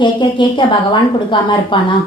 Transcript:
கேட்க கேட்க பகவான் கொடுக்காம இருப்பானா?